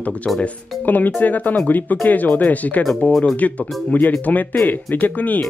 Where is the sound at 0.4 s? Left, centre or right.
Left.